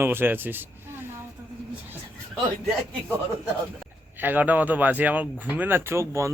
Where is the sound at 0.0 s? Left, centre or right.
Right.